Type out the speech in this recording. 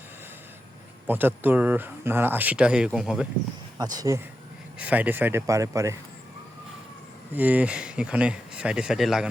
75 না 80টা এরকম হবে আছে সাইডে সাইডে পারে পারে। এখানে সাইডে সাইডে লাগানো।